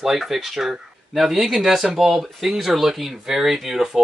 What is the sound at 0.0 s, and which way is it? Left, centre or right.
Speech, centre.